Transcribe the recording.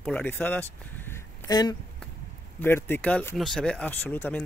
Polarizadas. En vertical no se ve absolutamente.